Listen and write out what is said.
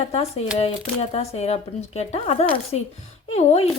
தான் செய்கிற, எப்படியாத்தா செய்கிற அப்படின்னு கேட்டால் அதான் அரிசி. ஏ ஓய்.